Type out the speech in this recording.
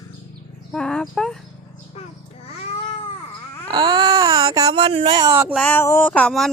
ป้าป้า อ๋อ ขาวมอนไม่ออกแล้ว โอ้ ขาวมอน